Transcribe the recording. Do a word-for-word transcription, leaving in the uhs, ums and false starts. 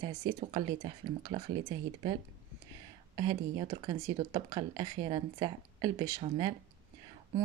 تاع الزيت وقليته في المقله، خليته يدبل. هذه هي. درك نزيدو الطبقة الأخيرة نتاع البيشاميل.